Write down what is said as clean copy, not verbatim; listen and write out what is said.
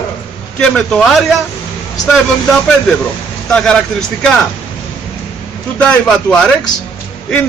Και με το Aria στα 75 ευρώ. Τα χαρακτηριστικά του Daiwa Tuareg είναι